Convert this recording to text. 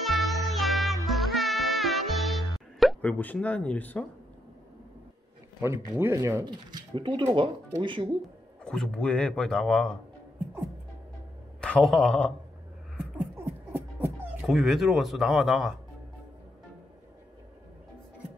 왜 뭐 신나는 일 있어? 아니 뭐야 냐? 왜 또 들어가? 어이씨고? 거기서 뭐해? 빨리 나와. 나와. 거기 왜 들어갔어? 나와 나와.